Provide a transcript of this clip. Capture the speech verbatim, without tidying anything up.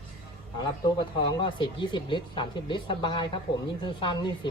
สำหรับตู้ปลาทองก็ สิบ ยี่สิบ ลิตร สามสิบ ลิตรสบายครับผมยิ่งสั้นๆนี่